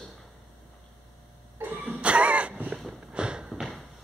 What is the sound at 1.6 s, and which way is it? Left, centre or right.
Cough, right.